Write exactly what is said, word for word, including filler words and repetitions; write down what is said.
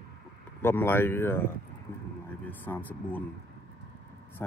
តម្លៃវាតម្លៃវាសាមសិបបួន។